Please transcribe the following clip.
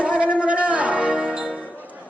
ಆಗಲಿ ಮಗಳ.